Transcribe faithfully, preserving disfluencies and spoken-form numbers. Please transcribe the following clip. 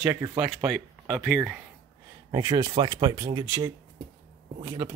Check your flex pipe up here. Make sure this flex pipe's in good shape. We get up.